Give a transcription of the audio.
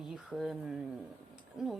Їх, ну,